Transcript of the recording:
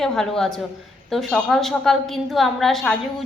ভালো আছো। তো সকাল সকাল কিন্তু আমরা সাজুগুজু।